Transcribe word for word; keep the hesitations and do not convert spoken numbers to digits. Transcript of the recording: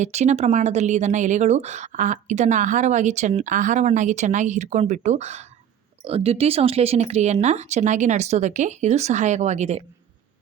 ಹೆಚ್ಚಿನ ಪ್ರಮಾಣದಲ್ಲಿ ಇದನ್ನು ಎಲೆಗಳು ಇದನ್ನು ಆಹಾರವಾಗಿ ಚೆನ್ನ ಆಹಾರವನ್ನಾಗಿ ಚೆನ್ನಾಗಿ ಹೀರ್ಕೊಂಡ್ಬಿಟ್ಟು ದ್ಯುತಿ ಸಂಶ್ಲೇಷಣೆ ಕ್ರಿಯೆಯನ್ನು ಚೆನ್ನಾಗಿ ನಡೆಸೋದಕ್ಕೆ ಇದು ಸಹಾಯಕವಾಗಿದೆ.